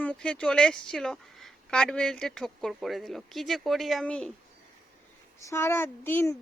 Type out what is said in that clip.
মুখে চলে এসেছিল, কাঠবেড়ালিটা ঠোক্কর করে দিল। কি যে করি আমি, সারা দিন।